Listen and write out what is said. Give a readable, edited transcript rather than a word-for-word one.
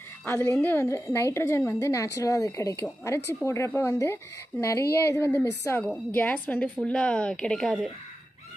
அதுலேருந்து வந்து நைட்ரஜன் வந்து நேச்சுரலாக அது கிடைக்கும். அரைச்சி போடுறப்ப வந்து நிறைய இது வந்து மிஸ் ஆகும், கேஸ் வந்து ஃபுல்லாக கிடைக்காது.